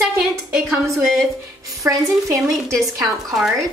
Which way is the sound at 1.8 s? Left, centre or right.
Right.